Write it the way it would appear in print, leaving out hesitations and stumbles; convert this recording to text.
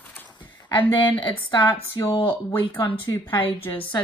And then it starts your week on 2 pages. So